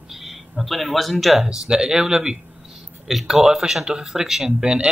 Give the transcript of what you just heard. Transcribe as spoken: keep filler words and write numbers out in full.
يعطيني الوزن جاهز ل A ولا B، ال coefficient of friction بين.